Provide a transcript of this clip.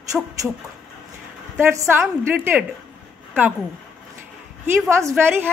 Chuk chuk. That sound greeted Kaku. He was very